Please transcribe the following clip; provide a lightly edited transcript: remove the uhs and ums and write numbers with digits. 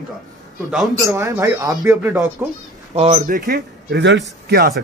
का। तो डाउन करवाएं भाई आप भी अपने डॉग को और देखें रिजल्ट्स क्या आ सकते।